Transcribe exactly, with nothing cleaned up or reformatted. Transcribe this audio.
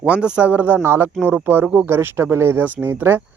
ಒಂದು ಸಾವಿರದ ನಾಲ್ಕುನೂರು ರೂಪಾಯಿವರೆಗೂ ಗರಿಷ್ಠ ಬೆಲೆ ಇದೆ ಸ್ನೇಹಿತರೆ.